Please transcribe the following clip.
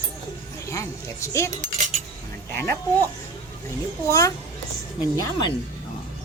Ayan, that's it. Mangan tana pu. Ayni pu, ha. Manyaman. O.